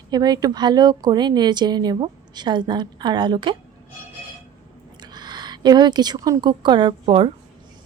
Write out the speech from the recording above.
এবার একটু ভালো করে নেড়ে চেড়ে নেব সাজনা আর আলুকে। এভাবে কিছুক্ষণ কুক করার পর।